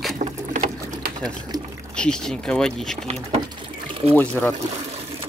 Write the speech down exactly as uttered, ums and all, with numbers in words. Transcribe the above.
Сейчас чистенько водички им. Озеро тут.